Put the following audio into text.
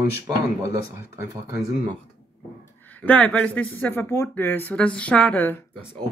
Sparen, weil das halt einfach keinen Sinn macht. Nein, weil es nächstes Jahr verboten ist und das ist schade. Das auch.